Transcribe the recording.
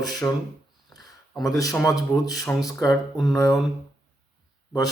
দর্শন, আমাদের সমাজবোধ, সংস্কার, উন্নয়ন বা।